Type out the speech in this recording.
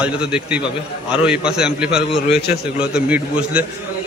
বাজলে তো দেখতেই পাবে। আরও এই পাশে অ্যাম্পলিফায়ারগুলো রয়েছে, সেগুলো হয়তো মিট বসলে।